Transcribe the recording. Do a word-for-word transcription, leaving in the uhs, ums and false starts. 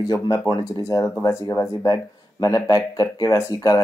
जब मैं पौंडीचेरी से आया था तो वैसी का वैसी बैग मैंने पैक करके वैसी का।